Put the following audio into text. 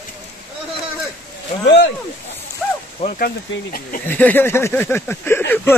Welcome to picnic.